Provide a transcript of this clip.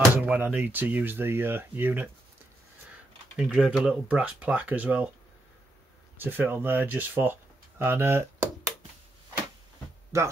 As and when I need to use the unit. Engraved a little brass plaque as well to fit on there just for, and that's.